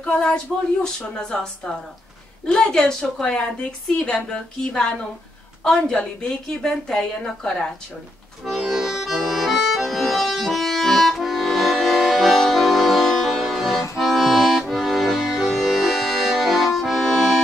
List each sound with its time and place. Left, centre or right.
0.1 s a woman's voice: centre
8.5 s accordion: centre